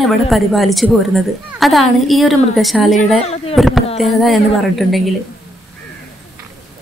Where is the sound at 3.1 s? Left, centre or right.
Left.